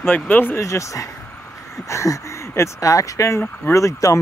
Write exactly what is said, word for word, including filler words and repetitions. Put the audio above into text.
Like, this is just, it's action, really dumb.